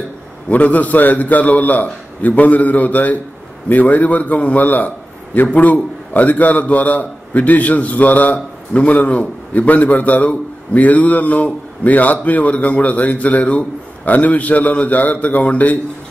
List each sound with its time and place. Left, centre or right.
0.5 s a man's voice: left